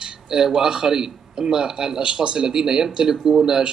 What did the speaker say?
وآخرين. أما الأشخاص الذين يمتلكون.